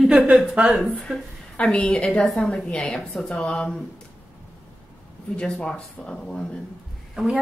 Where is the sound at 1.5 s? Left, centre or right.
Centre.